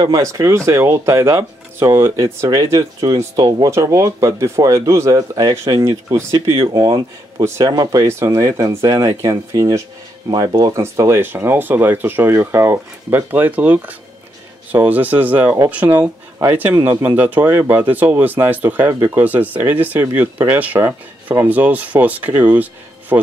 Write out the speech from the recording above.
My screws, they all tied up, so it's ready to install Waterblock. But before I do that, I actually need to put CPU on, put thermal paste on it, and then I can finish my block installation. I also like to show you how backplate looks. So this is an optional item, not mandatory, but it's always nice to have because it's redistribute pressure from those four screws for